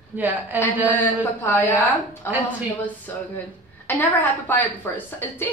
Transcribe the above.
Yeah, and then the papaya. Oh, and tea. It was so good. I never had papaya before. It tastes